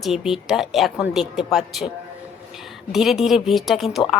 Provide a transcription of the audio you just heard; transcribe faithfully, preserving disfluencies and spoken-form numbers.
যে ভিড়টা এখন দেখতে পাচ্ছ। ধীরে ধীরে ভিড়টা কিন্তু।